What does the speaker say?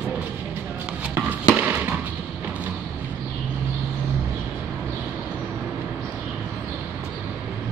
(no speech)